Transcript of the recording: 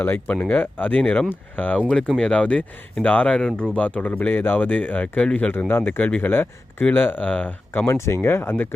Like பண்ணுங்கள். அதே நேரம் உங்களுக்கும் ஏதாவது இந்த 6000 ரூபாய் தொடர்பில் ஏதாவது கேள்விகள் இருந்தால் அந்த கேள்விகளை கீழே கமெண்ட் செய்யுங்க. அந்த